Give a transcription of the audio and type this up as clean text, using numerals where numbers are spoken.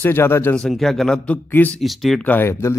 ज़्यादा जनसंख्या घनत्व किस स्टेट का है? जल्दी।